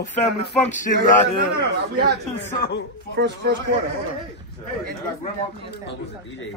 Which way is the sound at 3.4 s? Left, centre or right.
Right.